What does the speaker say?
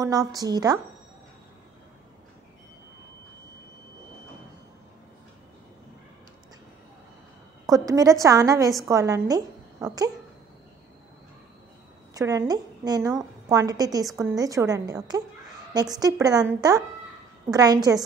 Of జీరా, కొత్తిమీర చాలా వేసుకోవాలండి. ఓకే, చూడండి నేను క్వాంటిటీ తీసుకుంది చూడండి. ఓకే, నెక్స్ట్ ఇప్పుడు ఇదంతా గ్రైండ్ చేసుకో.